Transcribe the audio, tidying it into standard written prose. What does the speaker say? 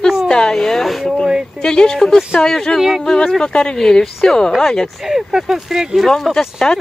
Пустая. Тележка пустая уже, мы вас покормили. Все, Алекс. Как он среагировал? Вам достаточно.